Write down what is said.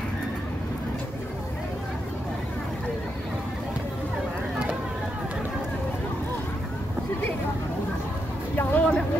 是这个，养了我2个。